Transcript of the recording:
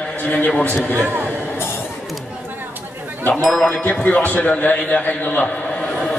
Ci ne njabootu sëñ bi leen, ndax moo doon wax ne képp kuy wax ashhadu an la ilaha illallah.